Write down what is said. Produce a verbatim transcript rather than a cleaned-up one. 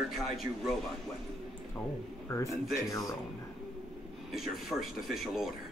Kaiju robot weapon. Oh, Earth And this Jeron. Is your first official order.